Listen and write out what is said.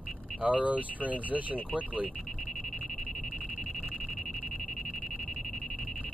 Arrows transition quickly.